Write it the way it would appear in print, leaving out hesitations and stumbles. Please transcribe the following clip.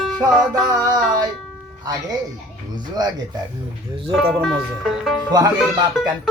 সদাই। আগে বুঝো আগে তার। বুঝছো, তারপর মজা। সোহাগের বাপ কান।